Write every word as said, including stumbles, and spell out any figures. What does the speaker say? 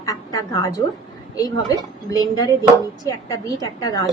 একটা গাজর এইভাবে ব্লেন্ডারে দিয়ে নিচ্ছি, একটা বিট একটা গাজর।